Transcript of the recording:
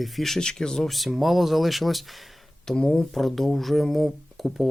Фішечки зовсім мало залишилось, тому продовжуємо купувати.